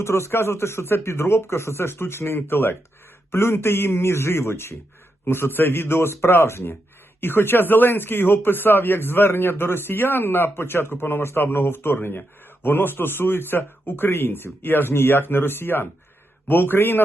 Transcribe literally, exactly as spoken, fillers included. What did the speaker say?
Розказувати, що це підробка, що це штучний інтелект. Плюньте їм між очі, тому що це відео справжнє. І хоча Зеленський його писав як звернення до росіян на початку повномасштабного вторгнення, воно стосується українців і аж ніяк не росіян. Бо Україна